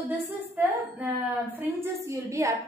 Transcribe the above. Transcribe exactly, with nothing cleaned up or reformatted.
This is the uh, fringes you will be